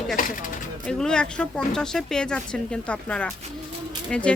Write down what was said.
ঠিক আছে, এগুলো 150-এ পেয়ে যাচ্ছেন কিন্তু আপনারা। এই যে।